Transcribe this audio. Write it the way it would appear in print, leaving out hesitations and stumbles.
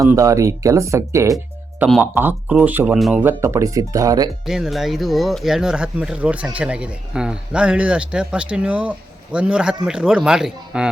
ದಾರಿ ಕೆಲಸಕ್ಕೆ ತಮ್ಮ ಆಕ್ರೋಶವನ್ನು ವ್ಯಕ್ತಪಡಿಸಿದ್ದಾರೆ. ಏನಿಲ್ಲ, ಇದು 210 metre road sanction ಆಗಿದೆ. ನಾವು ಹೇಳಿದಷ್ಟೇ, ಫಸ್ಟ್ ನೀವು 110 ಮೀಟ್ರ್ ರೋಡ್ ಮಾಡಿರಿ.